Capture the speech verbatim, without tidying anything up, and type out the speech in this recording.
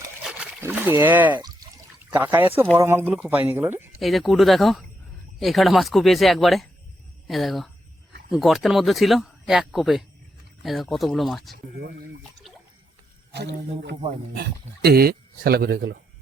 দেখ কাকাই আজকে বড় মালগুলো কোপাই নিয়ে গেল রে। এই যে কুডু দেখো, এখানে মাছ কুপিয়েছে একবারে। এ দেখো গর্তের মধ্যে ছিল এক কোপে। এ দেখো কতগুলো মাছ। এ শালা বেরোয় গেল।